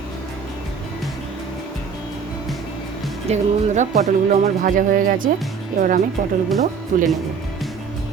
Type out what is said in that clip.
দেখুন বন্ধুরা, পটলগুলো আমার ভাজা হয়ে গেছে। এবার আমি পটলগুলো তুলে নেব।